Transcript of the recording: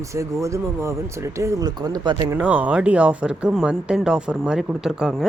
கோதுமை மாவுன்னு சொல்லிட்டு உங்களுக்கு வந்து பார்த்தீங்கன்னா ஆடி ஆஃபருக்கு month end offer மாதிரி கொடுத்துருக்காங்க.